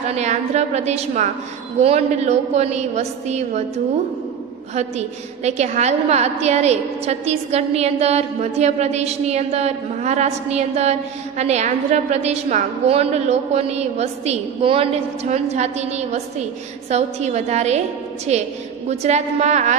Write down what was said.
અને આંધ્રપ્રદેશમાં ગોંડ લોકોની વસ્તી વધુ હતી. એટલે કે હાલમાં અત્યારે છત્તીસગઢની અંદર, મધ્યપ્રદેશની અંદર, મહારાષ્ટ્રની અંદર અને આંધ્રપ્રદેશમાં ગોંડ લોકોની વસ્તી, ગોંડ જનજાતિની વસ્તી સૌથી વધારે છે. ગુજરાતમાં.